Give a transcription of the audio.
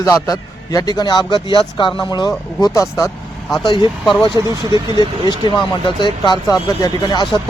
जातात. या ठिकाणी अपघात याच कारणामुळं होत असतात. आता हे परवाच्या दिवशी देखील एक ST महामंडळाचा एक कारचा अपघात या ठिकाणी अशाच.